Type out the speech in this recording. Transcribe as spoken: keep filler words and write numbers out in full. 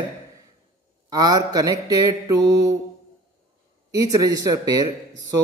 Are connected to each resistor pair. So